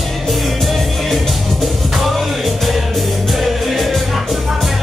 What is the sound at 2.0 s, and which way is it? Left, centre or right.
Music, centre.